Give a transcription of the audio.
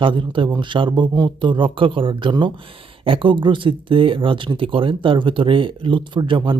স্বাধীনতা এবং সার্বভৌমত্ব রক্ষা করার জন্য একাগ্রচিত্তে রাজনীতি করেন। তার ভেতরে লুৎফুজ্জামান।